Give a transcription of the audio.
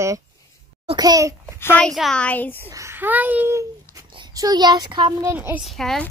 Okay. Hi guys. Hi. So yes, Cameron is here.